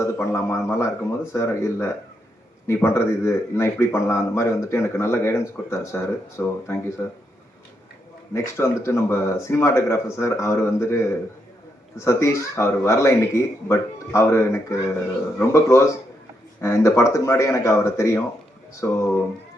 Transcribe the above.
பண்ணலாமா, அந்த மாதிரிலாம் இருக்கும்போது சார் இல்லை, நீ பண்ணுறது இது இல்லைனா இப்படி பண்ணலாம், அந்த மாதிரி வந்துட்டு எனக்கு நல்ல கைடன்ஸ் கொடுத்தாரு sir. So thank you sir. Next வந்துட்டு நம்ம சினிமாட்டோகிராஃபர் சார், அவர் வந்துட்டு சதீஷ். அவர் வரல இன்னைக்கு, பட் அவர் எனக்கு ரொம்ப க்ளோஸ். இந்த படத்துக்கு முன்னாடியே எனக்கு அவரை தெரியும். ஸோ.